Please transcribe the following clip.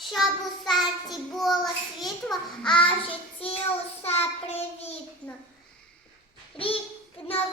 Щоб у серці було світло, а в житті усе привітно. Рік.